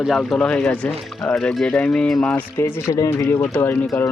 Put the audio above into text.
জাল তোলা হয়ে গেছে, আর যে টাইমে মাছ পেয়েছি সেটা আমি ভিডিও করতে পারিনি, কারণ।